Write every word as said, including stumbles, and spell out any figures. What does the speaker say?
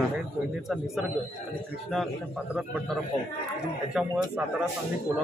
आहे. कोयनेचा निसर्ग आणि कृष्णाच्या पात्रात पडणारा पाऊस, त्याच्यामुळे सातारा, सांगली, कोल्हापूर.